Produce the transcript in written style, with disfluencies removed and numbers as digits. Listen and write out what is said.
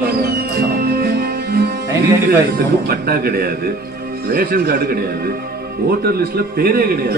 1995. பட்டா கிடையாது, ration card கிடையாது, voter லிஸ்ட்ல பேரே கிடையாது.